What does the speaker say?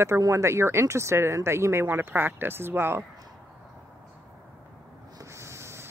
Or one that you're interested in that you may want to practice as well.